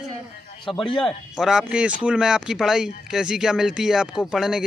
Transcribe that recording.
सब बढ़िया है। और आपके स्कूल में आपकी पढ़ाई कैसी क्या मिलती है आपको पढ़ने के?